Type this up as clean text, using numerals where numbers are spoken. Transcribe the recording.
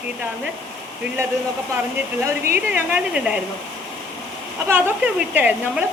ആക്കിയിട്ടാണ് ഉള്ളത് എന്നൊക്കെ പറഞ്ഞിട്ടുള്ള ഒരു വീഡിയോ ഞാൻ കണ്ടിട്ടുണ്ടായിരുന്നു. അപ്പോൾ അതൊക്കെ വിട്ടേ നമ്മൾ.